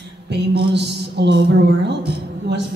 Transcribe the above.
Famous all over world. He was